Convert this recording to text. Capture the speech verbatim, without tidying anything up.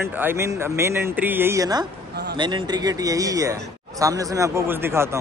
I mean main entry यही है ना, main entry gate यही है। सामने से मैं आपको कुछ दिखाता हूँ।